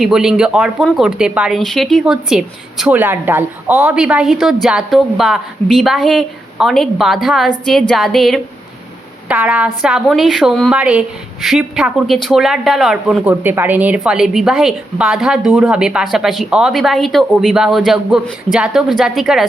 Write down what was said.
শিবলিঙ্গে অর্পণ করতে পারেন, সেটি হচ্ছে ছোলার ডাল। অবিবাহিত জাতক বা বিবাহে অনেক বাধা আসছে যাদের, তারা শ্রাবণী সোমবারে শিব ঠাকুরকে ছোলার ডাল অর্পণ করতে পারেন। এর ফলে বিবাহে বাধা দূর হবে। পাশাপাশি অবিবাহিত ও বিবাহযোগ্য জাতক জাতিকারা।